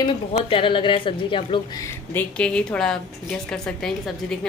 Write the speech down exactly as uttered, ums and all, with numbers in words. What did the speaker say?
में बहुत प्यारा लग रहा है सब्जी कि आप लोग देख के ही थोड़ा गेस कर सकते हैं कि सब्जी देखने।